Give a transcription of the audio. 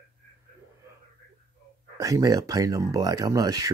He may have painted them black. I'm not sure.